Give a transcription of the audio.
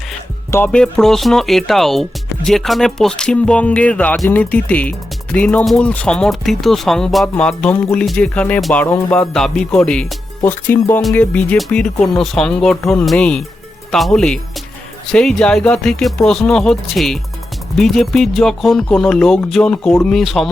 তবে প্রশ্ন এটাও, যেখানে পশ্চিমবঙ্গের রাজনীতিতে তৃণমূল সমর্থিত সংবাদ মাধ্যমগুলি যেখানে বারংবার দাবি করে পশ্চিমবঙ্গে বিজেপির কোনো সংগঠন নেই, তাহলে সেই জায়গা থেকে প্রশ্ন হচ্ছে, বিজেপির যখন কোনো লোকজন, কর্মী।